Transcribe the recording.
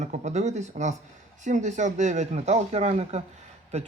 Подивитись, у нас 79 метал кераміка.